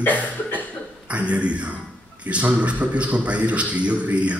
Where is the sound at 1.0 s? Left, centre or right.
Right.